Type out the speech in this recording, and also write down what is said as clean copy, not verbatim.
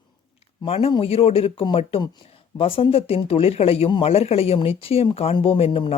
மனம் உயிரோடிருக்கும் மட்டும் வசந்தத்தின் துளிர்களையும் மலர்களையும் நிச்சயம் காண்போம் என்னும்.